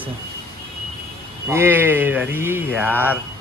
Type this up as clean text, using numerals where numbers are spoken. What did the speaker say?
ये अरे यार।